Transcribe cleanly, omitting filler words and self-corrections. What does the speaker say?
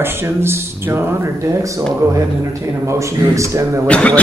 Questions, John or Dick? So I'll go ahead and entertain a motion to extend the liquor